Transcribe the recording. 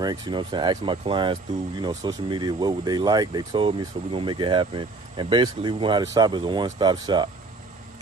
Ranks, you know what I'm saying? Asking my clients through, you know, social media, what would they like? They told me, so we're gonna make it happen. And basically, we're gonna have the shop as a one-stop shop.